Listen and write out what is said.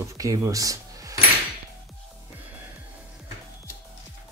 Of cables.